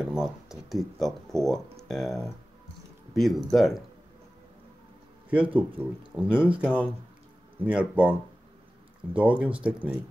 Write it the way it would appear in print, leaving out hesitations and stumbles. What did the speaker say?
Genom att ha tittat på bilder. Helt otroligt. Och nu ska han med hjälp av dagens teknik.